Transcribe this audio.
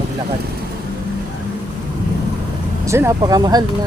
Maglakad. Kasi napakamahal na.